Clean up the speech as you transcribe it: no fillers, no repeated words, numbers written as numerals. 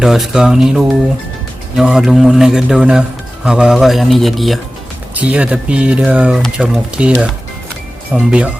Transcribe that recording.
Dah sekarang ni tu nyak lumut naik kat daun dah. Harap-harap yang ni jadi lah. Kecil lah tapi dia macam okey lah. Orang biak.